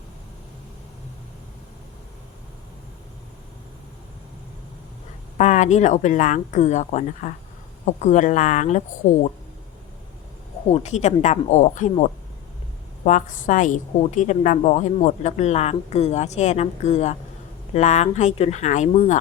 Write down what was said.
ปลานี่เราเอาไปล้างเกลือก่อนนะคะ เอาเกลือล้างแล้วขูด ขูดที่ดำๆออกให้หมด ควักไส้ขูดที่ดำๆออกให้หมด แล้วก็ล้างเกลือ แช่น้ำเกลือ ล้างให้จนหายเมือก